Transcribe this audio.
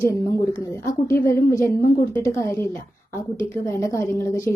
ജന്മം കൊടുക്കുന്നത്. ആ കുട്ടിയെ വെറും ജന്മം കൊടുത്തിട്ട് കാര്യമില്ല. ആ കുട്ടിക്ക് വേണ്ട കാര്യങ്ങളൊക്കെ.